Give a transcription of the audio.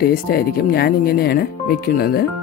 Taste ആയിരിക്കും. ഞാനിങ്ങനെയാണ് വെക്കുന്നത്.